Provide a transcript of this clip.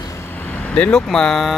Đến lúc mà.